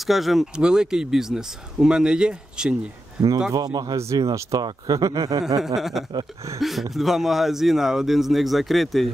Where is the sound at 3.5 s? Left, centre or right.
Right.